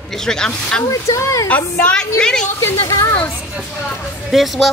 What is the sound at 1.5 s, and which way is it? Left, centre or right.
Speech, centre.